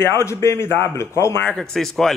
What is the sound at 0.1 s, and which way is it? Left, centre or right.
Speech, left.